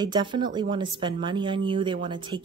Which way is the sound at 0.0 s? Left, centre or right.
Centre.